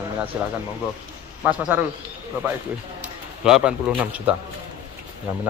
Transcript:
Minat silakan monggo. Mas Arul, Bapak Ibu. 86 juta. Yang minat.